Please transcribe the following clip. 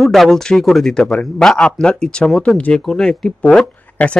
233 করে দিতে পারেন, বা আপনার ইচ্ছা মতন যে কোনো একটি পোর্ট।